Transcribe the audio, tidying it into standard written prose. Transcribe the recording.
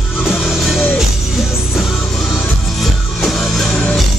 (no speech)